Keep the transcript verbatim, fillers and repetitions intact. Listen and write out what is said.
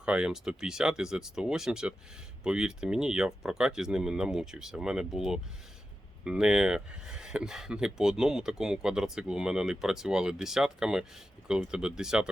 М сто п'ятдесят і Z сто вісімдесят. Повірте мені, я в прокаті з ними намучився. У мене було не, не по одному такому квадроциклу, у мене вони працювали десятками, і коли в тебе десяток